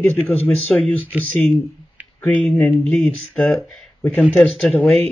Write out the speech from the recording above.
It's because we're so used to seeing green and leaves that we can tell straight away.